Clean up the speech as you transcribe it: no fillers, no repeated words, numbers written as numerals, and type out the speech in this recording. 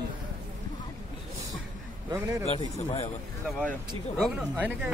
ल ठिक छ, भयो अब। ल भयो, रोक्नु होइन।